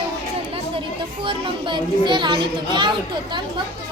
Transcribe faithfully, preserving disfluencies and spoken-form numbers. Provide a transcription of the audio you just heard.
उचलला तर इथं फोर नंबर दिसेल आणि तुम्ही आउट होताल. मग.